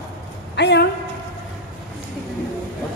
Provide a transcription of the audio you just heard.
Ayang.